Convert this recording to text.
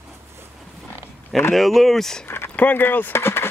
And they're loose. Come on, girls.